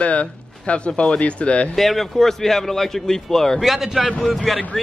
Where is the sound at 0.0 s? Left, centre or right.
Left.